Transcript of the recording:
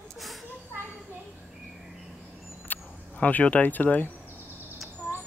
How's your day today?